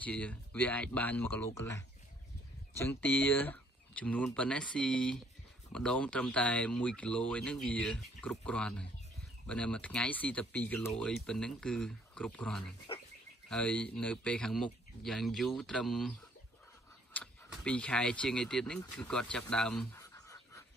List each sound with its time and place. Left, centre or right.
0.0 s speech: centre
12.9 s frog: centre
13.5 s speech: centre